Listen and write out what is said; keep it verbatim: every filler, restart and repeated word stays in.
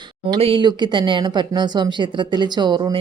മോൾ ഈ ലുക്കിൽ തന്നെയാണ് പത്മനാഭസ്വാമി ക്ഷേത്രത്തിൽ ചോറൂണിന്.